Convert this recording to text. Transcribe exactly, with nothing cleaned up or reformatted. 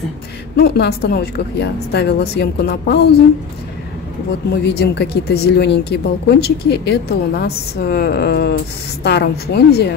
Ну, на остановочках я ставила съемку на паузу. Вот мы видим какие-то зелененькие балкончики. Это у нас э, в старом фонде.